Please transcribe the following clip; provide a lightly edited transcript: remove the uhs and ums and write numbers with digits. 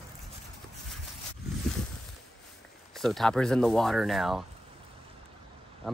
So Topper's in the water now. I'm